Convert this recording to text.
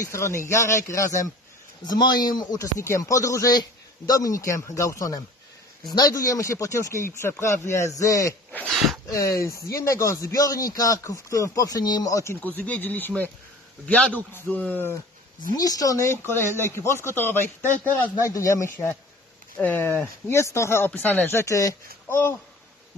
Strony Jarek razem z moim uczestnikiem podróży Dominikiem Gausonem. Znajdujemy się po ciężkiej przeprawie z jednego zbiornika, w którym w poprzednim odcinku zwiedziliśmy wiadukt zniszczony kolejki wąskotorowej. Teraz znajdujemy się, jest trochę opisane rzeczy o